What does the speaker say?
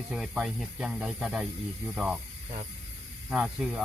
เสยไปเฮ็ดจังใดก็ได้อีกอยู่ดอก ครับ น่าซื้อ